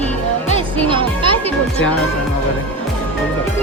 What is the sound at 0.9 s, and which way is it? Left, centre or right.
Speech, centre.